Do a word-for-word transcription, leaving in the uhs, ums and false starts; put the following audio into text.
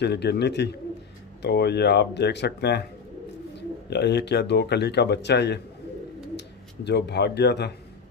गिरनी थी। तो ये आप देख सकते हैं, या एक या दो कली का बच्चा है ये जो भाग गया था।